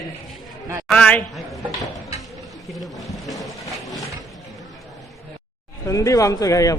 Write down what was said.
हाय. संदीप आमचं घ्या.